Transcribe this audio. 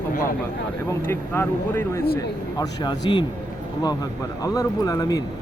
আল্লাহু আকবার। এবং ঠিক তার উপরেই রয়েছে আরশে আজিম। আল্লাহু আকবার। আল্লাহ রব্বুল আলামিন।